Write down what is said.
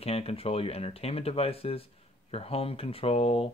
Can control your entertainment devices, your home control.